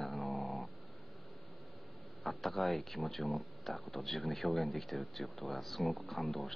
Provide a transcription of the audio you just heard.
あったかい気持ちを持ったことを自分で表現できてるっていうことがすごく感動。